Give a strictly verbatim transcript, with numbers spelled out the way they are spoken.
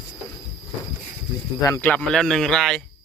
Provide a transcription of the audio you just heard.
นี่ทุกท่านกลับมาแล้วหนึ่งราย